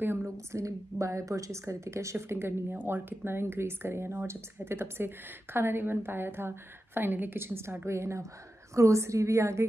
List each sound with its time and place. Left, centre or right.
0.5 s a woman's voice: right